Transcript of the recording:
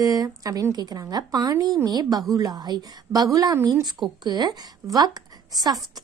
அப்படின்னு கேட்குறாங்க. பானி மே பகுலாஹை, பகுலா மீன்ஸ் கொக்கு, வக் சஃப்த்.